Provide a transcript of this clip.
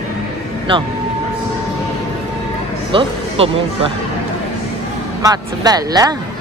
No. Boh, comunque. Mazza, bella, eh?